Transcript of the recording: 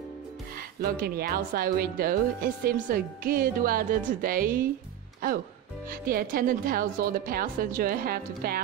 Looking the outside window, it seems a good weather today. Oh, the attendant tells all the passengers have to